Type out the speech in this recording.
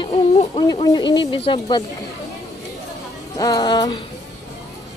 Ungu, unyu-unyu ini bisa buat.